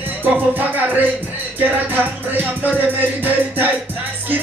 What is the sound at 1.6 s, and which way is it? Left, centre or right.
Music, right.